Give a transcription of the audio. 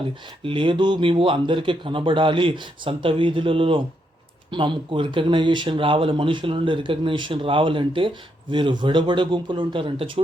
లేదు మేము అందరికీ కనబడాలి, సంత వీధులలో మాకు రికగ్నైజేషన్ రావాలి, మనుషుల నుండి రికగ్నైజేషన్ రావాలంటే వీరు విడబడే గుంపులు ఉంటారంట.